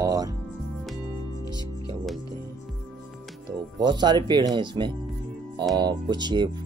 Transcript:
और क्या बोलते हैं, तो बहुत सारे पेड़ हैं इसमें। और कुछ ये।